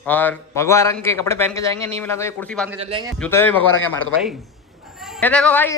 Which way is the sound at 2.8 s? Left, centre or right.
Centre.